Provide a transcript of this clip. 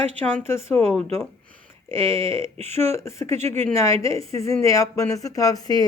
Çantası oldu. Şu sıkıcı günlerde sizin de yapmanızı tavsiye